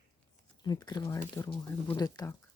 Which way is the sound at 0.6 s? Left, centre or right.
Centre.